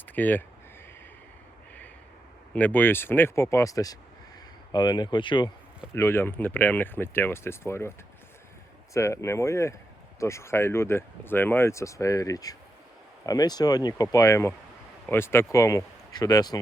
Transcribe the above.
Є. Не боюсь в них попастись, але не хочу людям неприємних миттєвостей створювати. Це не моє, тож хай люди займаються своєю річчю. А ми сьогодні копаємо ось такому чудесному.